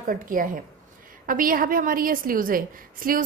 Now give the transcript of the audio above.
Cut किया है। अभी यहाँ पे हमारी ये स्लीव्स है, स्लीव्स।